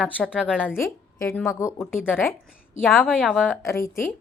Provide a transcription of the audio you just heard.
ನಕ್ಷತ್ರಗಳಲ್ಲಿ ಹೆಣ್ಮಗು ಹುಟ್ಟಿದರೆ ಯಾವ ಯಾವ ರೀತಿ.